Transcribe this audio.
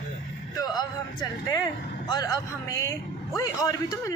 तो अब हम चलते हैं और अब हमें ओए और भी तो मिल।